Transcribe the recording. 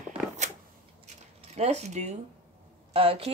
Let's do a